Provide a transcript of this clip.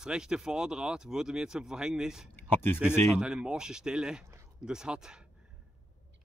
Das rechte Vorderrad wurde mir zum Verhängnis. Habt ihr es gesehen? Denn es hat eine morsche Stelle und das hat.